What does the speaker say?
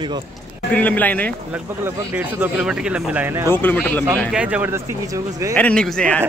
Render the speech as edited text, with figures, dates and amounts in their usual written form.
कितनी लंबी लाइन है? लगभग 1.5 से 2 किलोमीटर की लंबी लाइन है। 2 किलोमीटर लंबी लाइन। हम क्या है, जबरदस्ती बीच में घुस गए। अरे नहीं घुसे यार।